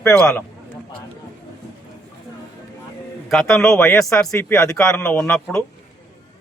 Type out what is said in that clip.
చెప్పేవాళ్ళం. గతంలో వైఎస్ఆర్సీపీ అధికారంలో ఉన్నప్పుడు.